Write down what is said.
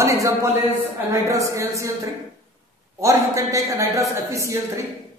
One example is anhydrous AlCl3, or you can take anhydrous FeCl3.